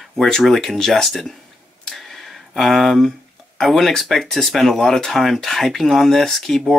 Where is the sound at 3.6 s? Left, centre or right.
Centre.